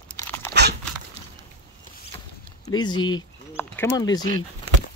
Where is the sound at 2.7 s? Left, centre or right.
Centre.